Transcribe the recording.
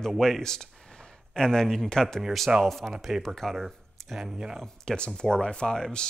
the waste. And then you can cut them yourself on a paper cutter and, you know, get some 4x5s.